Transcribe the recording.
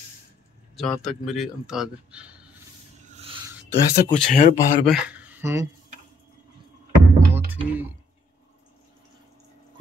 जहाँ तक मेरी अंदाज़ है। तो ऐसा कुछ है यार बाहर में। बहुत ही।